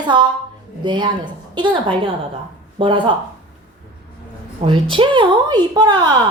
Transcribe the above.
뇌 안에서. 이거는 발견하다다. 뭐라서? 옳지요. 이뻐라.